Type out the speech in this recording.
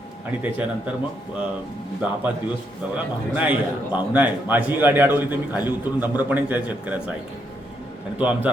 आणि त्याच्यानंतर मग 10-5 दिवस दौरा. भावना आहे, या भावना आहे. माझी गाडी अडवली तर मी खाली उतरून नम्रपणे त्या शेतकऱ्याचं ऐकेन आणि तो आमचा.